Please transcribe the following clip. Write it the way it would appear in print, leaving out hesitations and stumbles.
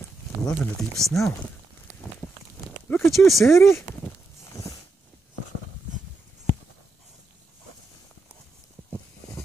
Loving the deep snow. Look at you, Sadie.